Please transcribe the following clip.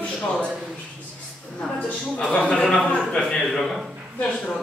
W szkole. No. A własna żona też nie jest droga? Też droga.